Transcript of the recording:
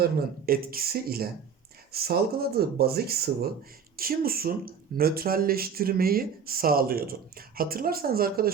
Etkisi ile salgıladığı bazik sıvı kimusun nötralleştirmeyi sağlıyordu. Hatırlarsanız arkadaşlar.